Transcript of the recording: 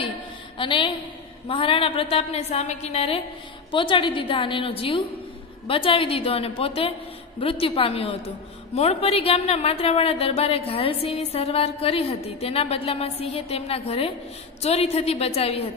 અને મહારાણા પ્રતાપને સામે કિનારે પહોંચાડી દીધા અને એનો જીવ બચાવી દીધો અને પોતે મૃત્યુ પામ્યો હતો. મોણપરી ગામના માત્રાવાળા દરબારે ઘાયલ સિંહની સારવાર કરી હતી. તેના બદલામાં સિંહે તેમના ઘરે ચોરી થતી બચાવી હતી.